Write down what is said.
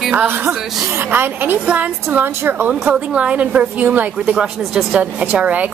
And any plans to launch your own clothing line and perfume like Hrithik Roshan has just done HRX?